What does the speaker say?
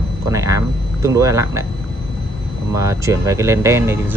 Con này ám tương đối là nặng đấy. Mà chuyển về cái nền đen này thì.